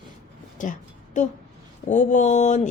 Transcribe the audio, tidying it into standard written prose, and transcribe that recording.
자, 또 5번.